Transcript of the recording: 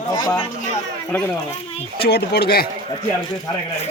வணக்கம், வாங்க. ஓட்டு போடுங்க. கட்சி ஆரம்பிச்சு சாராய கடை.